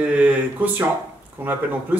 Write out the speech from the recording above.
Quotient, qu'on appelle donc le